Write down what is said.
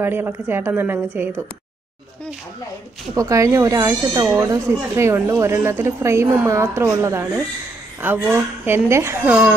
പരിപാടികളൊക്കെ ചേട്ടൻ തന്നെ അങ്ങ് ചെയ്തു. അപ്പോൾ കഴിഞ്ഞ ഒരാഴ്ചത്തെ ഓർഡേഴ്സ് ഇത്രയുണ്ട്. ഒരെണ്ണത്തിൽ ഫ്രെയിം മാത്രം ഉള്ളതാണ്. അപ്പോൾ എന്റെ